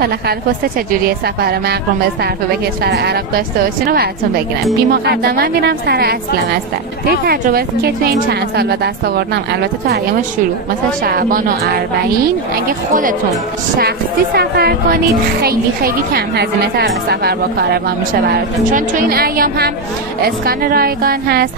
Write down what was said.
بالاخره پست چجوری سفر مقرون به صرفه به کشور عراق داشته باشین رو براتون بگیرم. بی مقدمه می‌رم سر اصل مطلب. یه تجربه که تو این چند سال به دست آوردم، البته تو ایام شلوغ مثل شعبان و اربعین، اگه خودتون شخصی سفر کنید خیلی خیلی کم هزینه تر از سفر با کاروان می‌شه براتون، چون تو این ایام هم اسکان رایگان هست.